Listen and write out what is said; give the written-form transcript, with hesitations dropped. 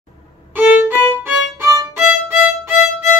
(no speech)